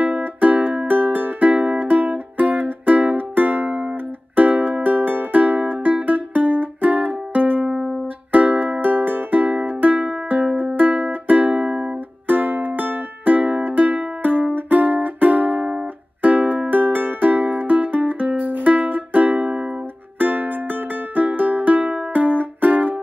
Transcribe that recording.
(no speech)